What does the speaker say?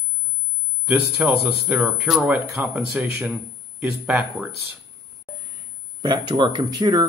This tells us that our pirouette compensation is backwards. Back to our computer.